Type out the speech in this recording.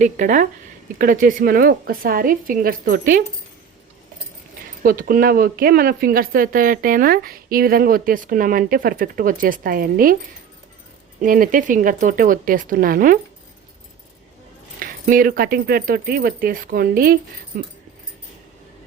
ఇక్కడ వచ్చేసి మనం ఒక్కసారి ఫింగర్స్ తోటి ఒత్తుకున్నా ఓకే, మనం ఫింగర్స్ తోటైనా ఈ విధంగా ఒత్తేసుకున్నామంటే పర్ఫెక్ట్గా వచ్చేస్తాయండి. నేనైతే ఫింగర్ తోటే ఒత్తేస్తున్నాను. మీరు కటింగ్ ప్లేట్ తోటి ఒత్తేసుకోండి.